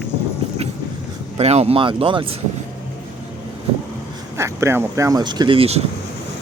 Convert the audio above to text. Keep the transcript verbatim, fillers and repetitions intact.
Прямо Макдональдс. Так, прямо, прямо трошки лівіше.